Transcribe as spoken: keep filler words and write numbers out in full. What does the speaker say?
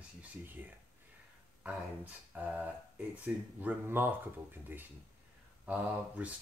As you see here. And uh, it's in remarkable condition. Our